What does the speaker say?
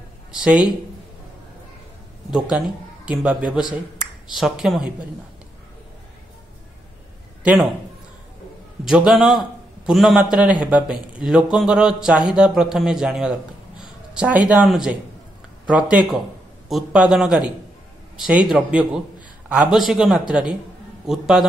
ସେଇ ଦୋକାନୀ କିମ୍ବା ବ୍ୟବସାୟୀ ସକ୍ଷମ ହୋଇପାରିନାହାନ୍ତି। ତେଣୁ ଯୋଗାଣ ପୂର୍ଣ୍ଣ ମାତ୍ରାରେ ହେବା ପାଇଁ ଲୋକଙ୍କର ଚାହିଦା ପ୍ରଥମେ ଜାଣିବା ଦରକାର। ଚାହିଦା ଅନୁଯାୟୀ ପ୍ରତ୍ୟେକ ଉତ୍ପାଦନକାରୀ ସେହି ଦ୍ରବ୍ୟକୁ ଆବଶ୍ୟକ ମାତ୍ରାରେ ଉତ୍ପାଦନ।